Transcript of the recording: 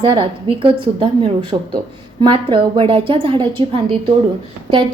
बाजारात विकतसुद्धा मिळू शकतो. मात्र वडाच्या झाडाची फांदी तोडून त्या.